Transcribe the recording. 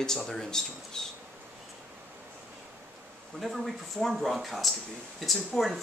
Other instruments. Whenever we perform bronchoscopy, it's important